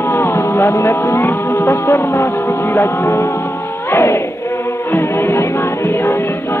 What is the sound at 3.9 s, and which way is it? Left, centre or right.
Speech, left.